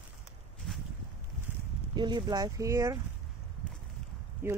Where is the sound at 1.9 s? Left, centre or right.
Centre.